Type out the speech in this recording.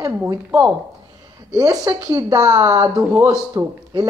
É muito bom. Esse aqui do rosto, ele